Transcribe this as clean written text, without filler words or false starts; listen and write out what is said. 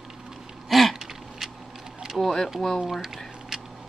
Well, it will work.